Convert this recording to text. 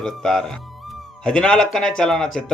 ಇರುತ್ತಾರೆ. 14ನೇ ಚಲನಚಿತ್ರ.